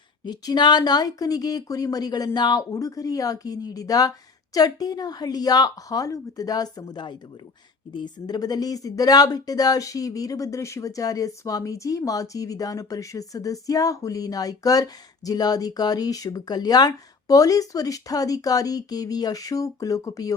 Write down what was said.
ನೆಚ್ಚಿನ ನಾಯಕನಿಗೆ ಕುರಿಮರಿಗಳನ್ನ ಉಡುಗೊರೆಯಾಗಿ ನೀಡಿದ ಚಟ್ಟೇನಹಳ್ಳಿಯ ಹಾಲುಮತದ ಸಮುದಾಯದವರು. ಇದೇ ಸಂದರ್ಭದಲ್ಲಿ ಸಿದ್ದರಾಬೆಟ್ಟದ ಶ್ರೀ ವೀರಭದ್ರ ಶಿವಾಚಾರ್ಯ ಸ್ವಾಮೀಜಿ, ಮಾಜಿ ವಿಧಾನ ಪರಿಷತ್ ಸದಸ್ಯ ಹುಲಿ ನಾಯ್ಕರ್, ಜಿಲ್ಲಾಧಿಕಾರಿ ಶುಭ ಕಲ್ಯಾಣ್, ಪೊಲೀಸ್ ವರಿಷ್ಠಾಧಿಕಾರಿ ಕೆವಿ ಅಶೋಕ್, ಲೋಕೋಪಯೋಗಿ.